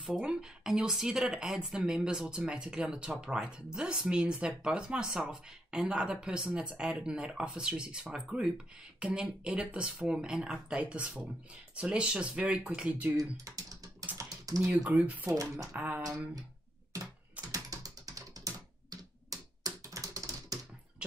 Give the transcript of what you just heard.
Form, and you'll see that it adds the members automatically on the top right. This means that both myself and the other person that's added in that Office 365 group can then edit this form and update this form. So let's just very quickly do new group form.